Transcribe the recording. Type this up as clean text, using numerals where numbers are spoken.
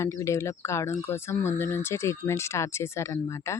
Develop కావడం కోసం ముందు నుంచే ట్రీట్మెంట్ స్టార్ట్ చేశారనమాట.